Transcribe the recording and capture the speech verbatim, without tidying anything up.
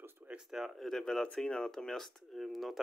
Po prostu ekstra rewelacyjna, natomiast no, ta